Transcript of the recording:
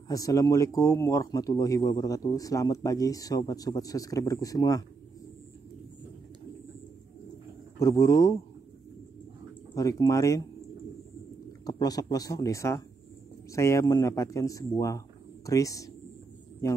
Assalamualaikum warahmatullahi wabarakatuh. Selamat pagi sobat-sobat subscriberku semua. Berburu hari kemarin ke pelosok-pelosok desa, saya mendapatkan sebuah keris yang